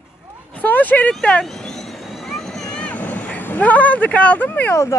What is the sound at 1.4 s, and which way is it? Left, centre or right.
Vehicle, centre.